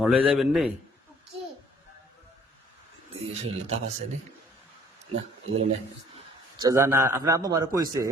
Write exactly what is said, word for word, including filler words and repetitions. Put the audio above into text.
লয়ে যাবেন নি? শরীরে তাপ আছে নি? না, এগুলো নেই। জানা আপনার আব্বা মারা কইছে।